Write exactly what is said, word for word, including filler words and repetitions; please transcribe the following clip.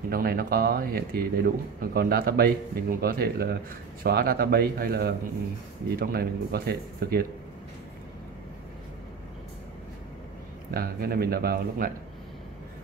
Trong này nó có hiển thị đầy đủ. Còn database mình cũng có thể là xóa database hay là gì trong này mình cũng có thể thực hiện. À, cái này mình đã vào lúc nãy.